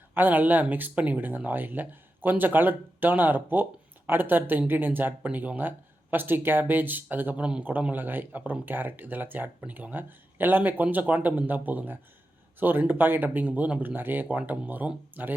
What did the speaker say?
அதை நல்லா மிக்ஸ் பண்ணி விடுங்க அந்த ஆயிலில். கொஞ்சம் கலர் டேர்ன் ஆகிறப்போ அடுத்தடுத்த இன்க்ரீடியன்ஸ் ஆட் பண்ணிக்கோங்க. ஃபஸ்ட்டு கேபேஜ், அதுக்கப்புறம் குடமிளகாய், அப்புறம் கேரட், இது எல்லாத்தையும் ஆட் பண்ணிக்கோங்க. எல்லாமே கொஞ்சம் குவாண்டம் இருந்தால் போதுங்க. ஸோ 2 பாக்கெட் அப்படிங்கும்போது நம்மளுக்கு நிறைய குவாண்டம் வரும், நிறைய.